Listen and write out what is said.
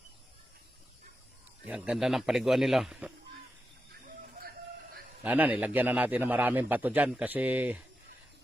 Yan, ganda ng paliguan nila. Sana nilagyan na natin ng maraming bato dyan kasi.